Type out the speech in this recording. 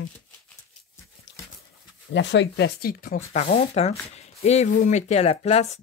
La feuille plastique transparente, hein, et vous mettez à la place.